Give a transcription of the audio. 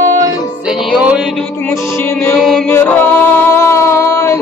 За нее идут мужчины умирать.